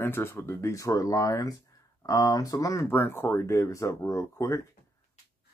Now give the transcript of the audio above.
Interest with the Detroit Lions. So let me bring Corey Davis up real quick.